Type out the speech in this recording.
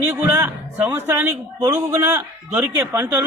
కూడా సంవత్సరానికి పొడుగున దొరికే పంటలు.